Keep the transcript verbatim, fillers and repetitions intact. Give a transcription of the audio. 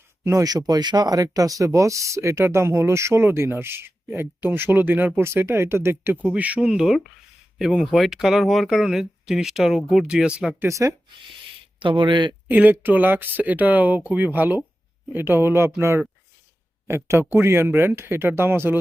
নয়শো পয়সা। আরেকটা আছে বস, এটার দাম হলো ষোলো দিনার, একদম ষোলো দিনার পড়ছে এটা। এটা দেখতে খুবই সুন্দর এবং হোয়াইট কালার হওয়ার কারণে জিনিসটা আরো গর্জিয়াস লাগতেছে। তারপরে ইলেকট্রোলাক্স, এটাও খুবই ভালো। এটা হলো আপনার একটা কোরিয়ান ব্র্যান্ড, এটার দাম আছে হলো।